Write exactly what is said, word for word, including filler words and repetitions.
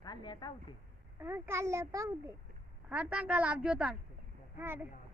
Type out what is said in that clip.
કાલ લેતા આવજે. હા, કાલ લેતા આવજે. હા, તાન કાલ આવજો તાન. હા.